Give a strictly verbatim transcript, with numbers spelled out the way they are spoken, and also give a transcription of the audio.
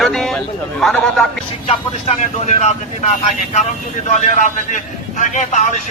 যদি মানবতা শিক্ষা প্রতিষ্ঠানে দলীয় রাজনীতি না থাকে, কারণ যদি দলীয় রাজনীতি থাকে তাহলে।